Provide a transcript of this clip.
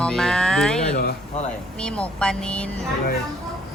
อไม้ ดูไม่ได้เหรอ เท่าไหร่ มีหมกปลานิล อะไร